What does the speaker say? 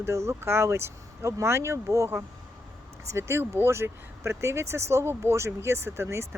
Лукавить, обманює Бога, святих Божих, противиться Слову Божим, є сатанистом.